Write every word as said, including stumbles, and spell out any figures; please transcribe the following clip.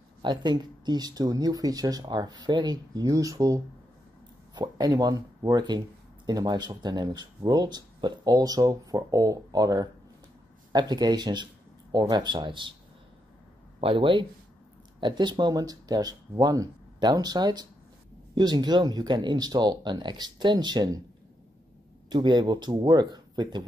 I think these two new features are very useful for anyone working in the Microsoft Dynamics world, but also for all other applications or websites. By the way, at this moment there's one downside. Using Chrome you can install an extension to be able to work with the